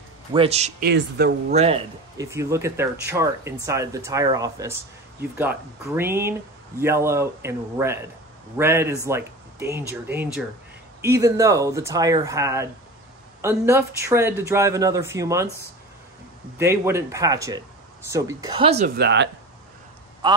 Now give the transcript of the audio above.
which is the red. If you look at their chart inside the tire office, you've got green, yellow, and red. Red is like danger, danger. Even though the tire had enough tread to drive another few months, they wouldn't patch it. So because of that,